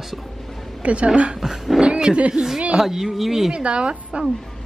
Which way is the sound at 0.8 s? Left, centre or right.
Right.